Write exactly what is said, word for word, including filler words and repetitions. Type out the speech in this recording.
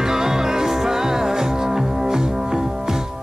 Go and find.